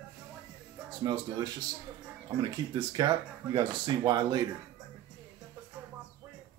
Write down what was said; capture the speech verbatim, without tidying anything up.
Smells delicious. I'm gonna keep this cap. You guys will see why later.